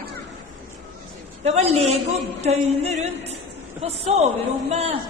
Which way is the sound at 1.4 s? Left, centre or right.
Right.